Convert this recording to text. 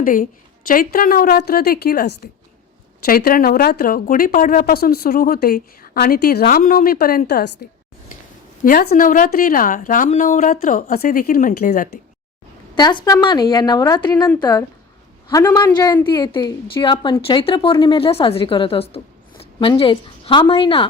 चैत्र नवरात्र देखील असते. चैत्र नवरात्र गुढीपाडव्यापासून सुरू होते आणि ती रामनवमीपर्यंत असते. याच नवरात्रीला रामनवरात्र असे देखील म्हटले जाते. त्याचप्रमाणे या नवरात्रीनंतर हनुमान जयंती येते, जी आपण चैत्र पौर्णिमेला साजरी करत असतो. म्हणजेच हा महिना.